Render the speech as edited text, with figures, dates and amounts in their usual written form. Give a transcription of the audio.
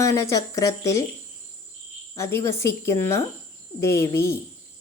ചക്രത്തിൽ അധിവസിക്കുന്ന ദേവി.